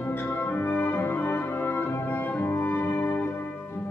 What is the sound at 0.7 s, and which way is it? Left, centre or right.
Music, left.